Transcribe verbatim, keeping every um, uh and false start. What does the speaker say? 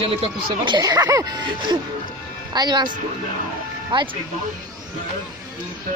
Vidjeli kako se vrneš. Ajde van. Ajde.